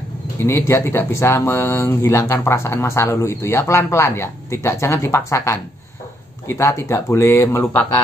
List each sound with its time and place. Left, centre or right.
0.4 s speech: left